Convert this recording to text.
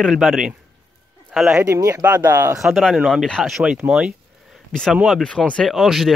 البري. هلا هيدي منيح بعدها خضرا لأنه عم بيلحق شوية مي، بيسموها بالفرنسي orge des.